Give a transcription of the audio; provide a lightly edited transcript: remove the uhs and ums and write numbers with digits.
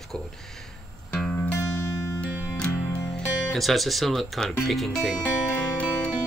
Chord. And so it's a similar kind of picking thing.